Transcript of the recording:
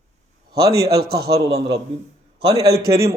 Hani El-Kahhar olan Rabbin? Hani El-Kerim?